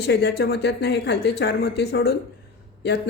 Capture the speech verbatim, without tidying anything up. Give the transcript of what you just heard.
शेजारच्या मोत्यातनं हे खालचे चार मोती सोडून यातनं.